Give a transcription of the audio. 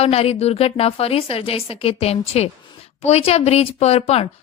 આવનારી દુર્ઘટના ફરી સર્જાઈ શકે તેમ છે. પોઈચા બ્રિજ પર પણ.